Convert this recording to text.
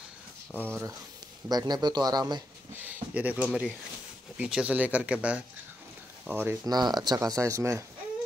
और बैठने पे तो आराम है। ये देख लो मेरी पीछे से लेकर के बैक, और इतना अच्छा खासा इसमें।